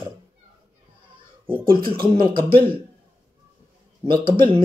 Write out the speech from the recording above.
وقلت لكم من قبل.